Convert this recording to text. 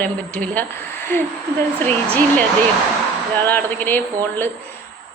പറ്റില്ല. എന്താ ശ്രീജിയില്ല, അദ്ദേഹം ഒരാളാണെന്നിങ്ങനെ ഫോണിൽ.